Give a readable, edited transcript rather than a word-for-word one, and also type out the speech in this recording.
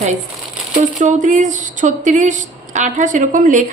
Size. তো 34, 36, 28 এরকম লেখা।